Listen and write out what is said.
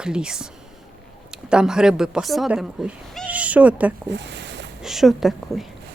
Ліс. Там гриби посадимо. Що таке? Що таке? Що таке?